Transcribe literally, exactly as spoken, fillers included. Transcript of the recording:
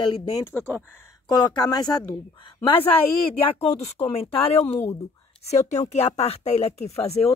Ali dentro, vou colocar mais adubo. Mas aí, de acordo com os comentários, eu mudo. Se eu tenho que apartar ele aqui, fazer outro.